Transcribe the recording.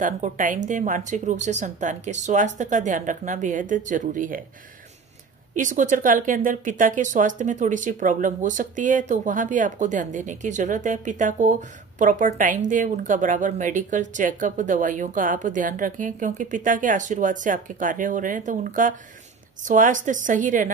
को टाइम दें। मानसिक रूप से संतान के स्वास्थ्य का ध्यान रखना बेहद जरूरी है। इस गोचर काल के अंदर पिता के स्वास्थ्य में थोड़ी सी प्रॉब्लम हो सकती है, तो वहां भी आपको ध्यान देने की जरूरत है। पिता को प्रॉपर टाइम दें, उनका बराबर मेडिकल चेकअप, दवाइयों का आप ध्यान रखें, क्योंकि पिता के आशीर्वाद से आपके कार्य हो रहे हैं, तो उनका स्वास्थ्य सही रहना।